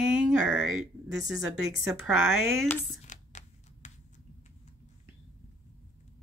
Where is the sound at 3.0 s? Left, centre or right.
Left.